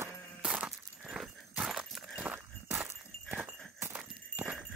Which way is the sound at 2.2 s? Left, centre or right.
Centre.